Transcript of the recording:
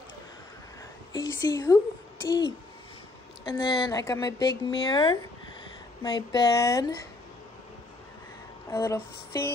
Easy hootie. And then I got my big mirror, my bed, a little fan.